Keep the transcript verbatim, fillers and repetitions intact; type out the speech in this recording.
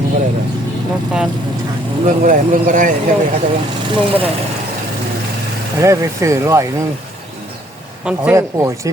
บ่ได้เลย บ่ผ่าน มันเบิ่งบ่ได้มันเบิ่งบ่ได้เดี๋ยวไปเขาจะเบิ่ง ลงบ่ได้ ก็เลยไปซื้อร้อยหนึ่ง เขา มันซื้อ เลยป่วยสิ